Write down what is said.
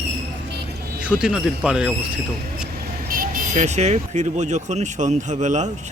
সুতি নদীর পাড়ে অবস্থিত। শেষে ফিরব যখন সন্ধ্যাবেলা।